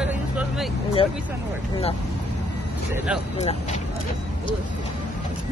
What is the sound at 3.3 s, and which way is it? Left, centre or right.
Speech, left.